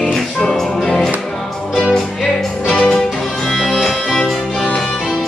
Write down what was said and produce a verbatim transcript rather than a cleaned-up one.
Keeps rolling on. Yeah.